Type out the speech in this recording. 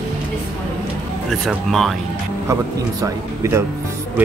This one. Let's have mine. How about inside without?